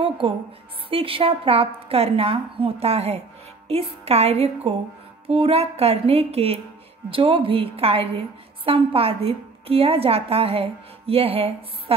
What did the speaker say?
को शिक्षा प्राप्त करना होता है। इस कार्य को पूरा करने के जो भी कार्य संपादित किया जाता है, यह।